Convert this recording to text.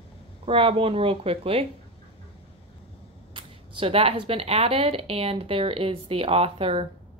Grab one real quickly. So that has been added, and there is the author.